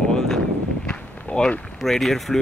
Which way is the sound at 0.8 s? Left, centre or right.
Centre.